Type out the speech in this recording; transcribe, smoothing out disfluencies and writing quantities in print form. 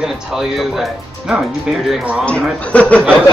Gonna tell you that No, you you're doing wrong.